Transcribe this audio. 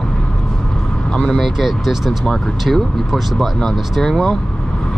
I'm gonna make it distance marker 2. You push the button on the steering wheel.